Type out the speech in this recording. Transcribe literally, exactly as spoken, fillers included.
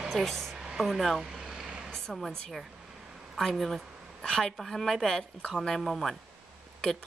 There's, oh no, someone's here. I'm gonna hide behind my bed and call nine one one. Good.